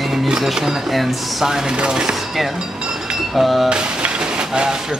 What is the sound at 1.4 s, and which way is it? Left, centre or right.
Speech, centre.